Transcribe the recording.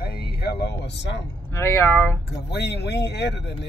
Hey, hello, or something. Hey, y'all. Cause we ain't editing.